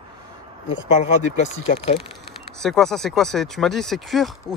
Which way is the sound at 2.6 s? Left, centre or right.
Centre.